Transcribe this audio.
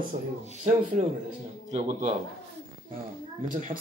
شنو ال flow بعدا شنو؟ Flow هو الضرب. من تنحط.